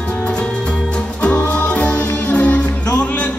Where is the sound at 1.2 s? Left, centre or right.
Left.